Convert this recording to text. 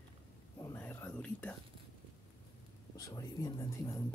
Una herradurita sobreviviendo encima de un